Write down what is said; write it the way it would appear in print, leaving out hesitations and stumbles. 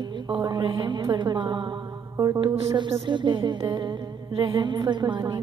और रहम फरमा, और तू सबसे बेहतर रहम फरमाने।